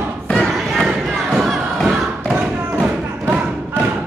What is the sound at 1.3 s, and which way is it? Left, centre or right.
Thump, centre.